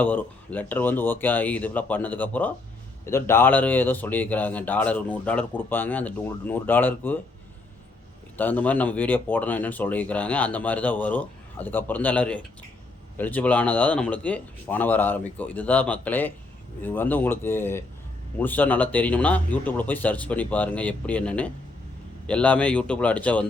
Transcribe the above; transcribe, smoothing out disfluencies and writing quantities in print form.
வரும். லெட்டர் வந்து ஓகே ஆகி இதெல்லாம் பண்ணதுக்கப்புறம் ஏதோ டாலரு ஏதோ சொல்லியிருக்கிறாங்க. டாலர் $100 கொடுப்பாங்க. அந்த $100க்கு தகுந்த மாதிரி நம்ம வீடியோ போடணும் என்னென்னு சொல்லியிருக்கிறாங்க. அந்த மாதிரி தான் வரும். அதுக்கப்புறம் தான் எல்லாம் எலிஜிபிள் ஆனதாக நம்மளுக்கு பணம் வர ஆரம்பிக்கும். இதுதான் மக்களே. இது வந்து உங்களுக்கு முழுசாக நல்லா தெரியணும்னா யூடியூப்பில் போய் சர்ச் பண்ணி பாருங்கள் எப்படி என்னென்னு. எல்லாமே யூடியூப்பில் அடித்தா வந்து.